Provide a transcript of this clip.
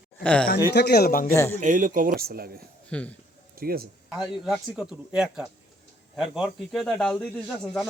হ্যাঁ। থাকলে ভাঙ্গে। এই হলো কবর আসতে লাগে। ঠিক আছে, রাখছি কতটুকু? এক হাত। হ্যাঁ, ঘর কি কে ডাল দিয়ে দিয়েছে জানো?